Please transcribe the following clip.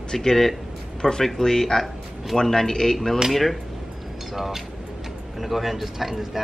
To get it perfectly at 198 millimeter. So I'm going to go ahead and just tighten this down.